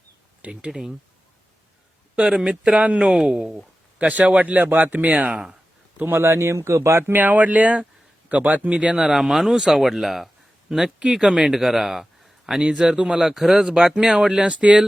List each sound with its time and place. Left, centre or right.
0.7 s speech: centre
2.3 s speech: centre
4.0 s a man's voice: right
5.3 s speech: right
6.1 s speech: right
7.1 s a man's voice: right
9.0 s speech: centre
12.5 s speech: right
13.3 s speech: centre
13.6 s speech: right
14.4 s speech: right